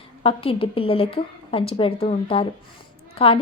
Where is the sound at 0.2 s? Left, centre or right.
Left.